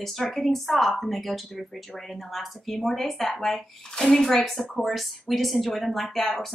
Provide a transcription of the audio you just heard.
They start getting soft and they go to the refrigerator and they last a few more days that way. And then grapes, of course, we just enjoy them like that, or